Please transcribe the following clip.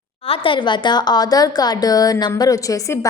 ఆ తర్వాత Aadhaar card number వచ్చేసి.